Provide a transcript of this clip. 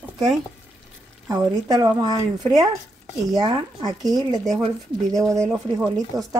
¿Ok? Ahorita lo vamos a enfriar y ya aquí les dejo el video de los frijolitos.